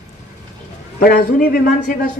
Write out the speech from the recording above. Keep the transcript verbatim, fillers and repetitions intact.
पण अजूनही विमानसेवा.